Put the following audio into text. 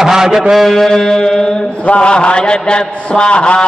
यत् स्वाहा यद्यत् स्वाहा।